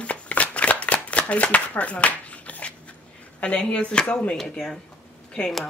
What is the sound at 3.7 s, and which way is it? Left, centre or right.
Speech, left.